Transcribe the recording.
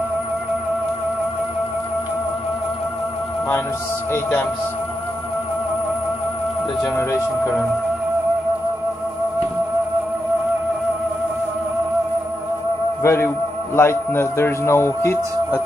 Minus 8 amps the generation current. Very light, there is no heat at